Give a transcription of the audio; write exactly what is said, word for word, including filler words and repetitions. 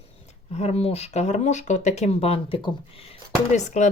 Гармошка, гармошка отаким бантиком. Коли складаю.